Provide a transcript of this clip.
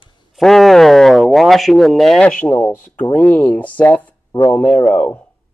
For Washington Nationals, green, Seth Romero.